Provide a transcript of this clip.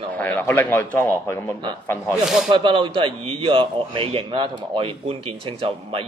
係啦，佢另外裝落去咁樣分開。因為 Hot Toys 不嬲都係以呢個外美型啦，同埋外觀見稱，就唔係。